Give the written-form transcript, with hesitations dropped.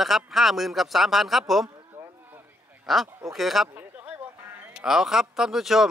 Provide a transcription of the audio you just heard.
นะครับ 50,000 กับ 3,000 ครับผม เอา โอเคครับ เอาครับท่านผู้ชม